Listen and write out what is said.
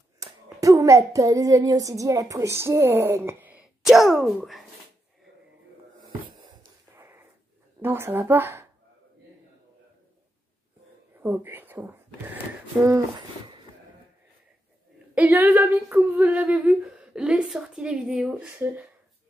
Pour ma part, les amis, on se dit à la prochaine. Ciao. Non, ça va pas. Oh putain. Eh bien les amis, comme vous l'avez vu, les sorties des vidéos se...